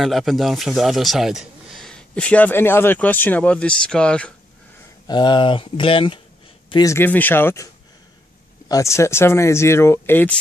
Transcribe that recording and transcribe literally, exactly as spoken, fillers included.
Up and down from the other side. If you have any other question about this car, uh, Glenn, please give me a shout at seven eight zero, eight.